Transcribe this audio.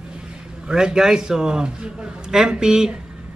Alright guys, so MP.